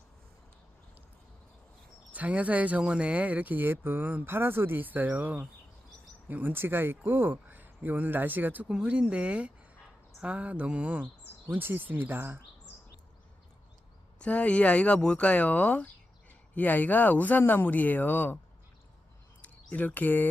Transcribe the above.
장여사의 정원에 이렇게 예쁜 파라솔이 있어요. 운치가 있고, 오늘 날씨가 조금 흐린데 너무 운치 있습니다. 자, 이 아이가 뭘까요? 이 아이가 우산나물이에요. 이렇게.